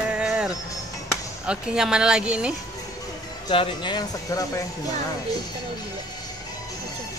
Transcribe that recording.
Oke, yang mana lagi ini? Carinya yang segar apa yang gimana?